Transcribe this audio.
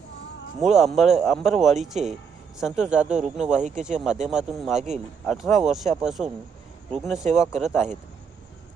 मूळ अंबरवाडीचे संतोष जाधव रुग्णवाहिकेच्या माध्यमातून मागील 18 वर्षापासून रुग्णसेवा करत आहेत.